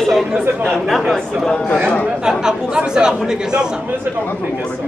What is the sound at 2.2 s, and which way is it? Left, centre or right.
Speech, centre.